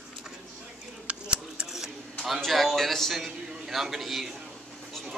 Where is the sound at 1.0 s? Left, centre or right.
Right.